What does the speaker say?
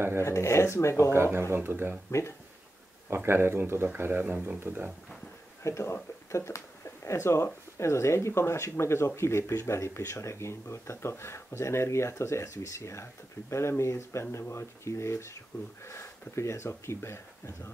Hát ez meg akár nem rontod el. Mit? Akár elrontod, akár el nem rontod el. Hát tehát ez az egyik, a másik meg ez a kilépés-belépés a regényből. Tehát az energiát az ez viszi el. Tehát, hogy belemész, benne vagy, kilépsz, és akkor, tehát ugye ez a kibe, ez a.